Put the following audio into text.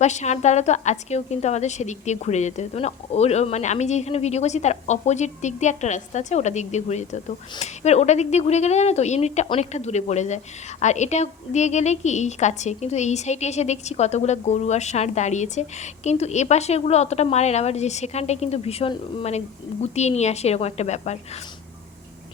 বা ষাঁড় দাঁড়াতো, আজকেও কিন্তু আমাদের সেদিক দিয়ে ঘুরে যেতে হতো। মানে আমি যেখানে ভিডিও করছি তার অপোজিট দিক দিয়ে একটা রাস্তা আছে, ওটা দিক দিয়ে ঘুরে যেতে হতো। এবার ওটা দিক দিয়ে ঘুরে গেলে জানো তো ইউনিটটা অনেকটা দূরে পড়ে যায়, আর এটা দিয়ে গেলে কি এই কাছে। কিন্তু এই সাইডে এসে দেখছি কতগুলো গরু আর ষাঁড় দাঁড়িয়েছে, কিন্তু এ পাশেরগুলো অতটা মারে না, আবার যে সেখানটায় কিন্তু ভীষণ মানে গুতিয়ে নিয়ে আসে, এরকম একটা ব্যাপার।